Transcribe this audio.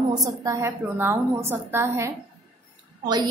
हो सकता है, प्रोनाउन हो सकता है, और।